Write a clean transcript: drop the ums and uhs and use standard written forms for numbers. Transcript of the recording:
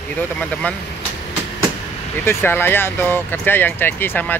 Itu teman-teman. Itu sudah layak untuk kerja yang ceki sama